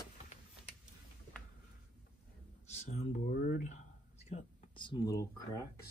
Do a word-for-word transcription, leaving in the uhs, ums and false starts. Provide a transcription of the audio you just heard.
Soundboard, it's got some little cracks.